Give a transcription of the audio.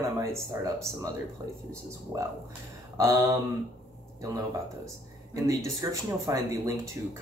I might start up some other playthroughs as well. You'll know about those. In the description, you'll find the link to